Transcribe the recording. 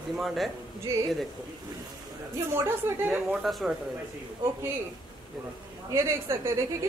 Demand है जी। ये देखो, ये मोटा स्वेटर है, ये मोटा स्वेटर है। ओके, ये देख सकते हैं, देखिए।